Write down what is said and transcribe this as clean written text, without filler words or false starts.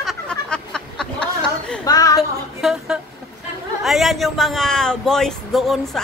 Ayan yung mga boys doon sa